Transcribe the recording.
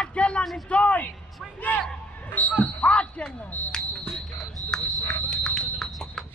खेलना निश्चय, हार्ड खेलना।